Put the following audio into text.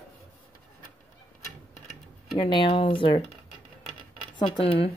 your nails or something.